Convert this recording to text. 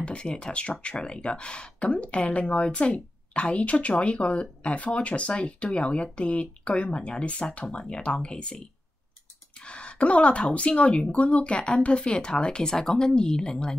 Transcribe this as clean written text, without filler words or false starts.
Amphitheatre structure 嚟㗎。咁另外即係喺出咗呢個fortress 咧，亦都有一啲居民有啲 settlement 嘅當其時。咁好啦，頭先嗰個圓咕碌嘅 amphitheatre 咧，其實係講緊2000。